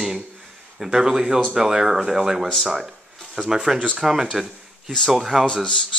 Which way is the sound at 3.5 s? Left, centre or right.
Centre.